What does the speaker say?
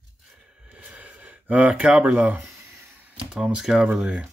Kaberle. Thomas Kaberle.